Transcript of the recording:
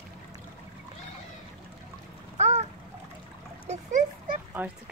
Artık.